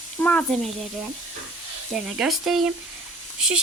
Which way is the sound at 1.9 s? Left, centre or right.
Centre.